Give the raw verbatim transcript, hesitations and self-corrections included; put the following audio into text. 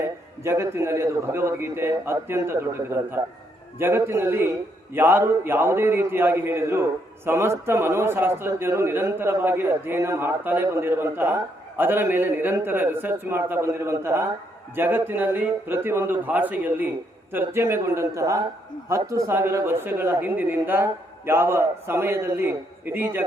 ಜಗತ್ತಿನಲ್ಲಿ ಅದು ಭಗವದ್ಗೀತೆ ಅತ್ಯಂತ ದೊಡ್ಡ ಗ್ರಂಥ. ಜಗತ್ತಿನಲ್ಲಿ ಯಾರು ಯಾವುದೇ ರೀತಿಯಾಗಿ ಹೇಳಿದ್ರು ಸಮಸ್ತ ಮನೋಶಾಸ್ತ್ರಜ್ಞರು ನಿರಂತರವಾಗಿ ಅಧ್ಯಯನ ಮಾಡ್ತಾನೆ ಬಂದಿರುವಂತಹ, ಅದರ ಮೇಲೆ ನಿರಂತರ ರಿಸರ್ಚ್ ಮಾಡ್ತಾ ಬಂದಿರುವಂತಹ, ಜಗತ್ತಿನಲ್ಲಿ ಪ್ರತಿಯೊಂದು ಭಾಷೆಯಲ್ಲಿ ತರ್ಜಮೆಗೊಂಡಂತಹ ಹತ್ತು ಸಾವಿರ ವರ್ಷಗಳ ಹಿಂದಿನಿಂದ ಯಾವ ಸಮಯದಲ್ಲಿ ಇಡೀ ಜಗ.